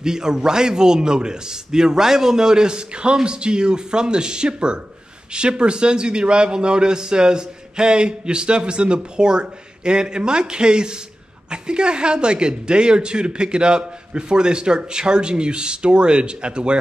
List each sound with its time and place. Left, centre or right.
0.0 s a man's voice: right